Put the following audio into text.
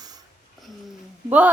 বল।